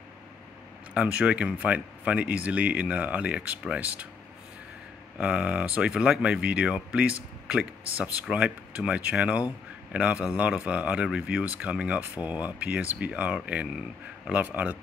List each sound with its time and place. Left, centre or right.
0.9 s speech: centre
5.1 s speech: centre